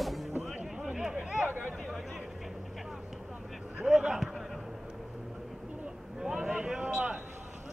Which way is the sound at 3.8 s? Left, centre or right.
Centre.